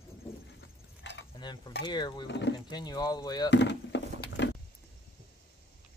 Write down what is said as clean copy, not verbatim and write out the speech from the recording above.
And then from here we will continue all the way up.